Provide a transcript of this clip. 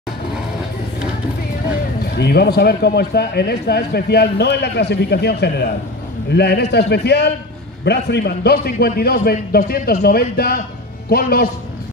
Y vamos a ver cómo está en esta especial, no en la clasificación general. En esta especial, Brad Freeman 2.52, 290 con los.